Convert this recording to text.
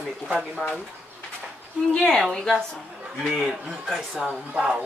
Men ou pa gen mari? M gen wi gason. Men nan kay sa m pa.